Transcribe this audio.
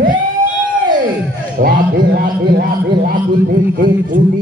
Lagi-lagi bikin.